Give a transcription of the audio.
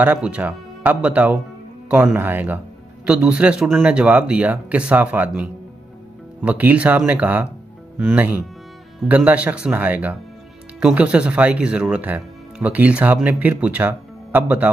पूछा, अब बताओ कौन नहाएगा? तो दूसरे स्टूडेंट ने जवाब दिया कि साफ आदमी। वकील साहब ने कहा, नहीं, गंदा शख्स नहाएगा क्योंकि उसे सफाई की ज़रूरत है। वकील साहब ने फिर पूछा, अब बताओ।